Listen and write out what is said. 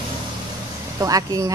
Itong aking